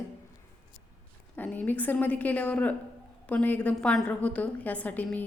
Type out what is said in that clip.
आणि मिक्सरमध्ये केल्यावर पण एकदम पांढरं होतं, यासाठी मी.